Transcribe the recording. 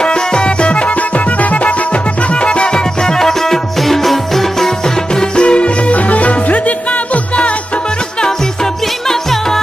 زړه دې قابو کا، صبر وکا، بې صبري مه کوه.